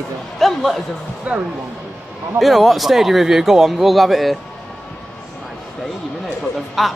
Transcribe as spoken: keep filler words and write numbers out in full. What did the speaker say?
Them letters are very wonky. You know what? Stadium review. Go on, we'll have it here. Nice stadium, innit? But they're